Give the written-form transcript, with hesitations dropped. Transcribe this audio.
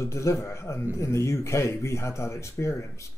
Deliver. And in the UK, we had that experience.